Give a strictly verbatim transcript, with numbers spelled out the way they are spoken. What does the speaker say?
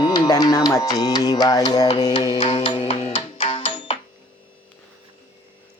நமச்சிவாயவே.